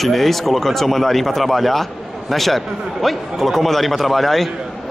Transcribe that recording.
Chinês, colocando seu mandarim pra trabalhar. Né, chefe? Oi? Colocou o mandarim pra trabalhar aí?